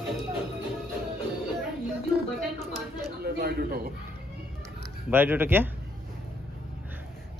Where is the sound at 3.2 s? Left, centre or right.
Right.